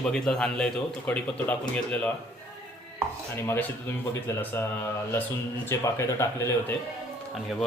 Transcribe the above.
बघितला आणलाय तो तो कढीपत्तो टाकून घेतलेला आणि मगाशी तर तुम्ही बघितलेला असा लसूणचे पाके तर टाकलेले होते. आणि हे बघ.